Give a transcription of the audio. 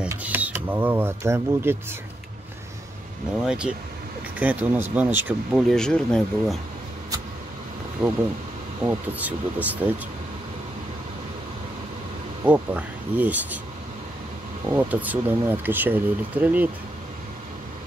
Маловато будет. Давайте. Какая-то у нас баночка более жирная была. Попробуем вот отсюда достать. Опа, есть. Вот отсюда мы откачали электролит.